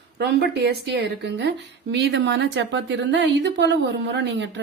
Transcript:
ரொம்ப டேஸ்டியா இருக்குங்க. மீதமான சப்பாத்தி இருந்தா இது போல ஒரு முறை நீங்க.